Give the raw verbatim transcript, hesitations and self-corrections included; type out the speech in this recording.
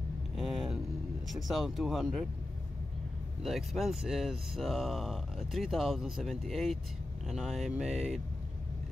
And six thousand two hundred. The expense is uh, three thousand seventy-eight, and I made.